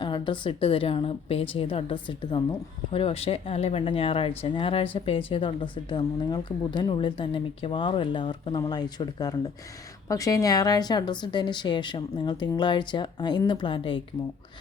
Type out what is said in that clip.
Address ഇട്ട് തരികയാണ്, പേ ചെയ്ത് അഡ്രസ്സ് ഇട്ട് തന്നു. ഒരു പക്ഷേ അല്ലെ വേണ്ട, ഞായറാഴ്ച പേ ചെയ്ത് അഡ്രസ്സ് ഇട്ട് തന്നു. നിങ്ങൾക്ക് ബുധനുള്ളിൽ തന്നെ മിക്കവാറും എല്ലാവർക്കും നമ്മൾ അയച്ചു കൊടുക്കാറുണ്ട്. പക്ഷേ ഞായറാഴ്ച അഡ്രസ്സ് ഇട്ടതിന് ശേഷം നിങ്ങൾ തിങ്കളാഴ്ച ഇന്ന് പ്ലാന്റ് അയക്കുമോ?